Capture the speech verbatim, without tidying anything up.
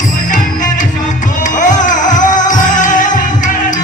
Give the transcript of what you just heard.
Shankar Shambho.